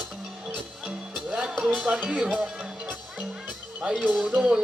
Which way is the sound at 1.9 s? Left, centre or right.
Centre.